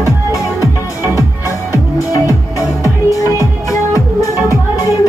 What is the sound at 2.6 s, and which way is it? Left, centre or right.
Music, left.